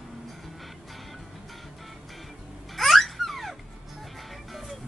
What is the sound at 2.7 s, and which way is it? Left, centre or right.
Babbling, centre.